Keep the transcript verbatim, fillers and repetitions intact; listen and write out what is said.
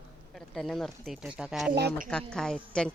ഇവിടെ തന്നെ നിർത്തിയിട്ട് കേട്ടോ, കാരണം നമുക്ക് ആ കയറ്റം.